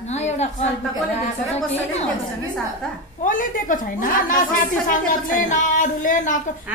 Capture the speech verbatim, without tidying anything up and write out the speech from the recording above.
न एउटा कसले दिएको छ र कसैले दिएको छैन साथ त? कसले दिएको छैन, न साथी सङ्गतले, न अरूले, न।